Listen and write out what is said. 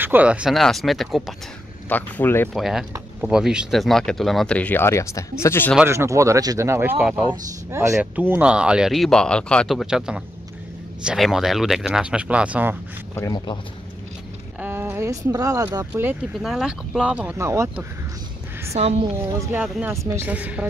Škoda, se ne smete kopati. Tako ful lepo je. Ko pa vidiš te znake tule notri, že arjaste. Saj če se vržeš not vodo, rečeš, da ne veš, kaj je to. Ali je tuna, ali je riba, ali kaj je to prečrtano. Saj vemo, da je ludek, da ne smeš plavati, samo pa gremo plavat. Jaz sem brala, da poleti bi naj lahko plaval na otok. Samo izgleda, da ne smeš, da se.